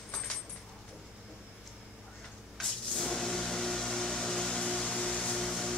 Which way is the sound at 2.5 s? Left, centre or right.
Centre.